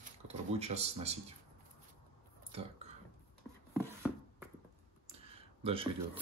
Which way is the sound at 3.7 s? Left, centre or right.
Centre.